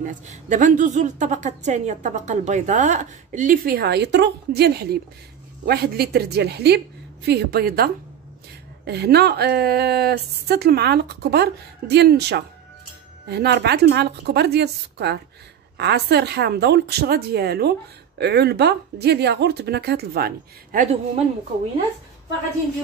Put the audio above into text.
دابا ندوزو للطبقة الثانية، الطبقة البيضاء اللي فيها يطرو ديال الحليب، 1 لتر ديال الحليب فيه بيضة، هنا 6 المعالق كبار ديال النشا، هنا 4 المعالق كبار ديال السكر، عصير حامضه والقشره ديالو، علبة ديال ياغورت بنكهه الفاني. هادو هما المكونات. فغادي ندير.